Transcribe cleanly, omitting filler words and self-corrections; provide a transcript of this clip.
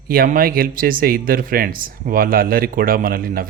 ఈ అమ్మాయికి హెల్ప్ చేసే ఇద్దరు ఫ్రెండ్స్ వాళ్ళ అల్లరి కూడా మనల్ని.